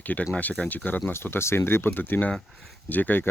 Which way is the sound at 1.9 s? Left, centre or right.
Left.